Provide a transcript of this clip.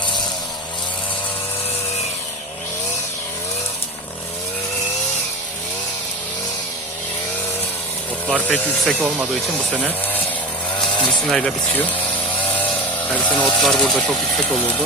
Otlar pek yüksek olmadığı için bu sene misinayla bitiyor. Her sene otlar burada çok yüksek olurdu.